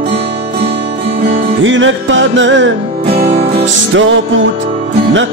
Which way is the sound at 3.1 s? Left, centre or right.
Right.